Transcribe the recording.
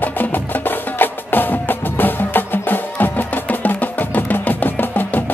(no speech)